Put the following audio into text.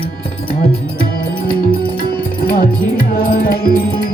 माझी आई, माझी आई.